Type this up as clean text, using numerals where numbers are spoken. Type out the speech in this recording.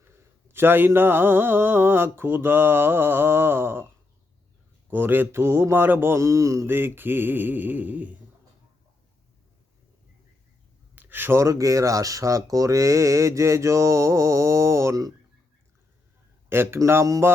চাই না খোদা করে তোমার বন্দেগি। স্বর্গের আশা করে যে জন এক নাম্বার।